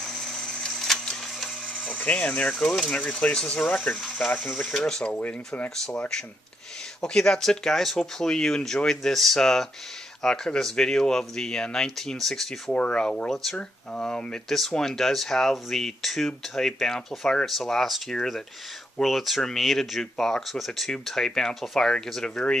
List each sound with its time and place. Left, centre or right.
0.0 s a sound: centre
1.7 s a sound: left
2.5 s speech: centre
3.0 s speech: left
3.6 s speech: left
4.4 s speech: centre
4.7 s speech: centre
12.7 s speech: left